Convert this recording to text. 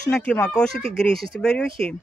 Να κλιμακώσει την κρίση στην περιοχή.